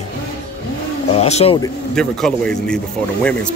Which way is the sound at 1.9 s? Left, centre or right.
Centre.